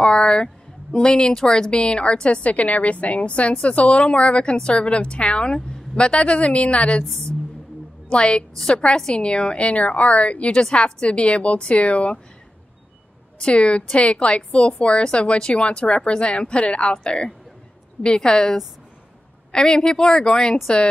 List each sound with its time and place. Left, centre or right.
0.0 s a sound: centre
0.9 s a woman's voice: centre
8.1 s a woman's voice: left
13.4 s a woman's voice: left